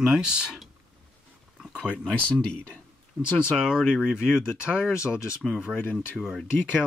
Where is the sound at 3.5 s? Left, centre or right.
Centre.